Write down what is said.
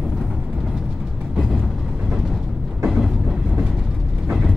(no speech)